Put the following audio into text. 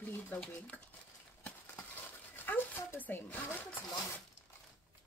The wig. I hope it's not the same. I hope it's long.